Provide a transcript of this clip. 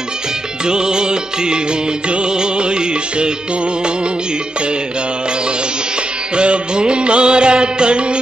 જ્યોતિ હું જોઈ શકું વિતરાગ. પ્રભુ મારા.